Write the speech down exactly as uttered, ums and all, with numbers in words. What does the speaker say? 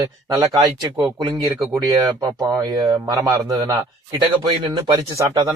நல்லா காய்ச்சி கு- குலுங்கி இருக்கக்கூடிய ப- ப- மரமா இருந்ததுன்னா கிட்டக்க போய் நின்னு பறிச்சு சாப்பிட்டாதான்.